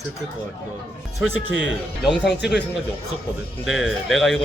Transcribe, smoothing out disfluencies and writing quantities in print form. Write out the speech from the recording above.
슬플 것 같기도 하고. 솔직히 영상 찍을 생각이 없었거든. 근데 내가 이걸